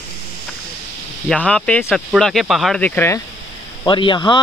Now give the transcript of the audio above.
यहाँ पे सतपुड़ा के पहाड़ दिख रहे हैं और यहाँ।